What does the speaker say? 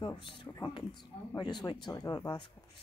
Ghosts or pumpkins. Or just wait until I go to Boscov's.